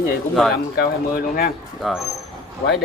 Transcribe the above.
Gì cũng 15 cao 20 luôn ha. Rồi. Quái.